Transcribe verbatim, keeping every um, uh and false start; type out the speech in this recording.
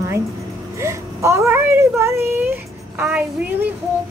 Alright, everybody. I really hope.